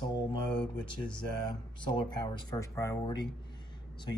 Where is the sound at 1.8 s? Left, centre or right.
Centre.